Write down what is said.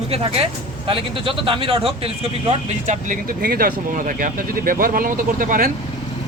ঢুকে থাকে তাহলে কিন্তু যত দামি রড হোক, টেলিস্কোপিক রড বেশি চাপ দিলে কিন্তু ভেঙে যাওয়ার সম্ভাবনা থাকে। আপনি যদি ব্যবহার ভালো মতো করতে পারেন।